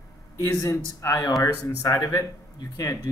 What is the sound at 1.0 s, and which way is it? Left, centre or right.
Speech, left.